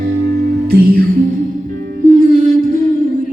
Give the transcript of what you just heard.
Тихо на дворі.